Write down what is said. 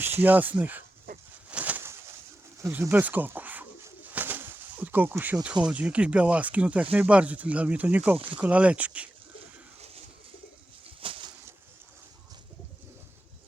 Jasnych. Także bez koków. Od koków się odchodzi. Jakieś białaski, no to jak najbardziej. To dla mnie to nie kok, tylko laleczki.